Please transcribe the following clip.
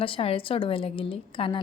शाळेत सोडवायला गेले. कान्हा.